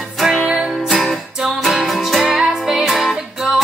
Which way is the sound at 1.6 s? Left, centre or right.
Centre.